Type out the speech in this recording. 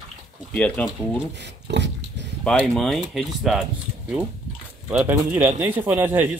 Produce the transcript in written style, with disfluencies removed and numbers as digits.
O Pietran puro. Pai e mãe registrados, viu? Agora pergunta direto, nem se fornece registro.